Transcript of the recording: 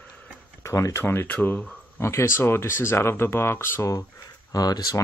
2022. Okay, so this is out of the box. So this one.